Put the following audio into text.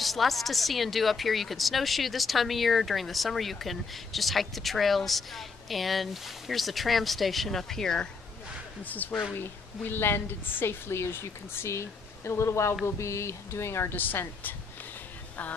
Just lots to see and do up here. You can snowshoe this time of year. During the summer, you can just hike the trails. And here's the tram station up here. This is where we landed safely, as you can see. In a little while, we'll be doing our descent.